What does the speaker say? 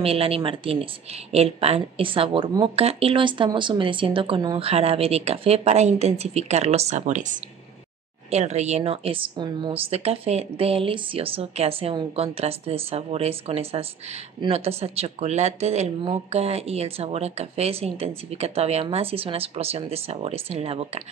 Melanie Martínez. El pan es sabor moca y lo estamos humedeciendo con un jarabe de café para intensificar los sabores. El relleno es un mousse de café delicioso que hace un contraste de sabores con esas notas a chocolate del moca y el sabor a café se intensifica todavía más y es una explosión de sabores en la boca.